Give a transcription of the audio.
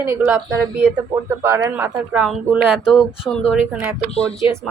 এগুলো আপনারা বিয়েতে পরতে পারেন। মাথার ক্রাউনগুলো এত সুন্দর, এখানে এত গর্জিয়াস।